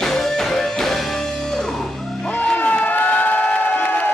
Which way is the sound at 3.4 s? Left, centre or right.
Left.